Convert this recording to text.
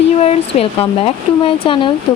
Viewers, welcome back to my channel. তো